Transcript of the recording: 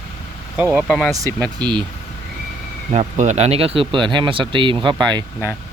เขาบอกว่าประมาณ 10 นาที นะครับเปิดอันนี้ก็คือเปิดให้มัน stream เข้าไปนะ